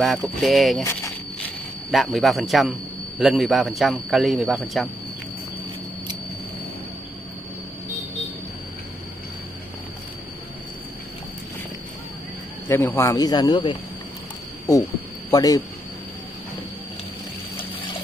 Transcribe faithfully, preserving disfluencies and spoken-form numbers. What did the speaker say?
Ba cộng tê e nhé. Đạm mười ba phần trăm, lân mười ba phần trăm, kali mười ba phần trăm. Đây mình hòa một ít ra nước đi, ủ qua đêm.